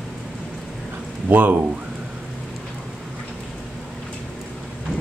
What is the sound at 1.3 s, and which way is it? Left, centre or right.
Speech, right.